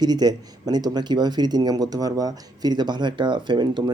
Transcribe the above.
ফ্রিতে, মানে তোমরা কীভাবে ফ্রিতে ইনকাম করতে পারবা, ফ্রিতে ভালো একটা পেমেন্ট তোমরা।